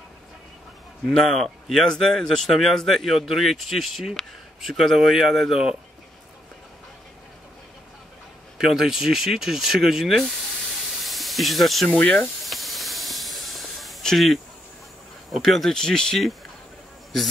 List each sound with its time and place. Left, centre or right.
1.0 s speech: centre
8.5 s speech: centre
11.9 s speech: centre
12.4 s hiss: centre
15.3 s speech: centre